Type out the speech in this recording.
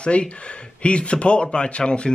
He's supported my channel since